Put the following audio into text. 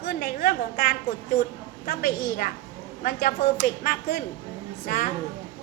ขึ้นในเรื่องของการกดจุดเข้าไปอีกอ่ะ มันจะ perfect มากขึ้น นะ